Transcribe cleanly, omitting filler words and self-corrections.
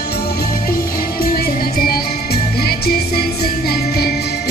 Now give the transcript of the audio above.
Em quên dần dần, bằng cách chia xinh xinh thành phần.